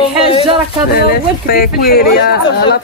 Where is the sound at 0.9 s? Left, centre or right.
Left.